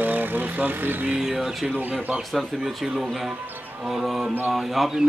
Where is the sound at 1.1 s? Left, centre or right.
Centre.